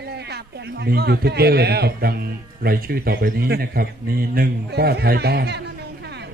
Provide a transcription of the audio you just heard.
มียูทูบเบอร์นะครับดังรายชื่อต่อไปนี้นะครับมีหนึ่งป้าไทยบ้าน